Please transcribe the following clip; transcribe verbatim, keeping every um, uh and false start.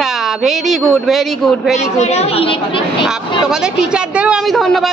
Very good, very good, very good. তোমাদের টিচারদেরও আমি ধন্যবাদ।